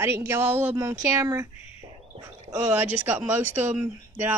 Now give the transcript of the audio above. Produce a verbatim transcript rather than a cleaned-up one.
I didn't get all of them on camera. Uh, I just got most of them that I